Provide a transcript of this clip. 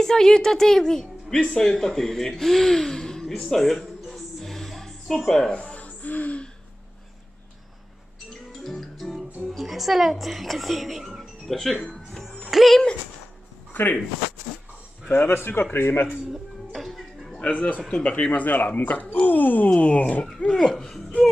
Visszajött a tévé. Visszajött a tévé. Visszajött. Szuper! Szeretek a tévé. Tessék? Krém! Krém. Felvesszük a krémet. Ezzel szoktuk bekrémezni a lábunkat.